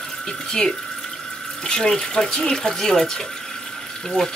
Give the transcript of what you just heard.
Идти что-нибудь в квартире поделать. Вот.